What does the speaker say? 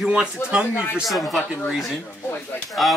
Who wants to tongue me for some fucking reason.